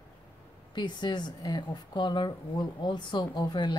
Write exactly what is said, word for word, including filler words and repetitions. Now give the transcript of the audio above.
Pieces uh, of color will also overlap.